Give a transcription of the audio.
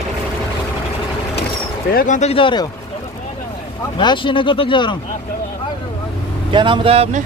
भैया कहाँ तक जा रहे हो? मैं श्रीनगर तक जा रहा हूँ। क्या नाम बताया आपने?